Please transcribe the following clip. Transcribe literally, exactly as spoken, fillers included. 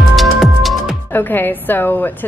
Okay, so